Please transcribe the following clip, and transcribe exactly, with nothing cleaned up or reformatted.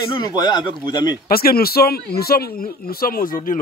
Nous nous voyons avec vos amis. Parce que nous sommes, nous sommes, nous, nous sommes aujourd'hui.